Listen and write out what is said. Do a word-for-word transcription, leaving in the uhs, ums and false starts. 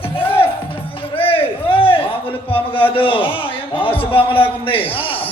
మామూలు పాము కాదు, తాసుపాములాగుంది.